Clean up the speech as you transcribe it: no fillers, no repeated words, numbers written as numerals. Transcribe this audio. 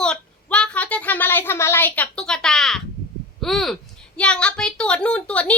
ดว่าเขาจะทำอะไรทำอะไรกับตุ๊กตา อย่างเอาไปตรวจนู่นตรวจนี่